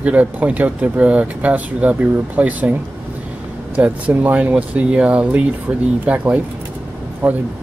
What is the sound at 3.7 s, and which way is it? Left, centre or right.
Speech, right.